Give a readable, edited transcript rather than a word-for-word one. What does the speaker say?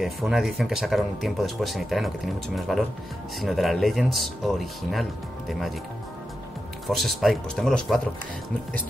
Fue una edición que sacaron un tiempo después en italiano, que tiene mucho menos valor, sino de la Legends original de Magic. Force Spike, pues tengo los cuatro.